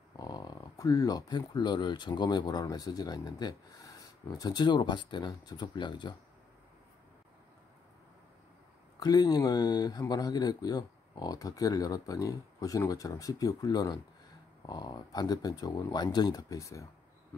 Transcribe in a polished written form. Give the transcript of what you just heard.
쿨러, 팬쿨러를 점검해 보라는 메시지가 있는데 전체적으로 봤을 때는 접촉 불량이죠. 클리닝을 한번 하기로 했고요. 덮개를 열었더니 보시는 것처럼 CPU 쿨러는 반대편 쪽은 완전히 덮여 있어요.